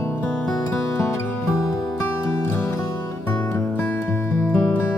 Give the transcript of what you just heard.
(no speech)